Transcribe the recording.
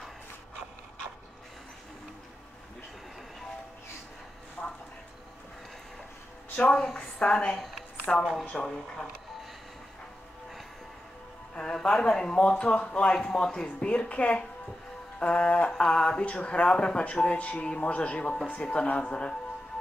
Čovjek stane samo u čovjeka. Barbarin moto, leit motiv zbirke, a bit ću hrabra pa ću reći i možda životnog svjetonazora.